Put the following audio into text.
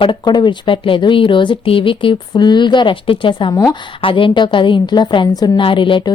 ఇప్పటికి కూడా విడిచిపెట్టలేదు. ఈ రోజు టీవీకి ఫుల్గా రెస్ట్ ఇచ్చేసాము. అదేంటో కదా, ఇంట్లో ఫ్రెండ్స్ ఉన్నా రిలేటివ్స్.